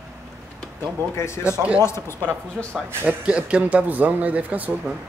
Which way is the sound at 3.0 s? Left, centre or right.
Centre.